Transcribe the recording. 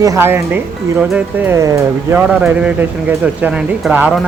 Hi అండి. ఈరోజైతే Vijayawada railway స్టేషన్కి అయితే వచ్చానండి. ఇక్కడ 6వ.